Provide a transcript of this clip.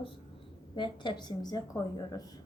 Ve tepsimize koyuyoruz.